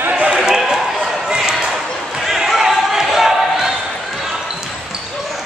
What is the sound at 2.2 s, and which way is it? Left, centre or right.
Basketball bounce, centre.